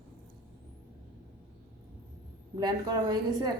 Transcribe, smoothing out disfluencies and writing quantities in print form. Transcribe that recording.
Blend করা হয়ে গেছে।